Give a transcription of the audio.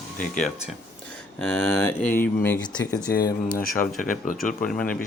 ঢেকে আছে। এই মেঘ থেকে যে সব জায়গায় প্রচুর পরিমাণে।